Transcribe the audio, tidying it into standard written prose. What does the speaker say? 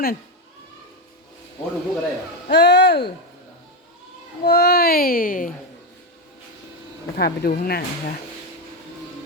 นั่น โอ้ดูพูดก็ได้เหรอ เออ เว้ย จะพาไปดูข้างหน้านะคะ